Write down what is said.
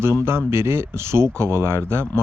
Aldığımdan beri soğuk havalarda.